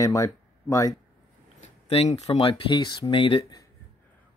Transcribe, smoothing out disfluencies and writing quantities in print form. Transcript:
And my thing for my piece made it.